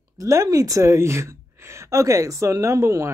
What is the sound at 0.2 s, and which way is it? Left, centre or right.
Speech, right.